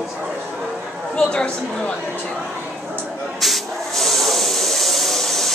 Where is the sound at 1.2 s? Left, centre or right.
Centre.